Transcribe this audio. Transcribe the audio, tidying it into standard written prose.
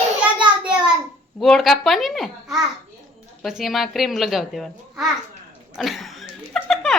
લગાવ દેવાનું. ગોળ કાપવાની ને? હા. પછી એમાં ક્રીમ લગાવી દેવાની. હા. અને.